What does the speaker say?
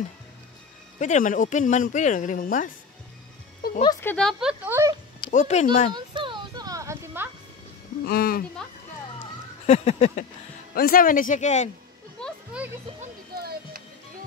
Pwede naman open man, pwede naman magmas. Magmas ka dapat, oy. Open man. Unsa, Anti Max? Anti Max ka. Unsa man ni siya, Ken? Magmas, oy, gusto ko dito.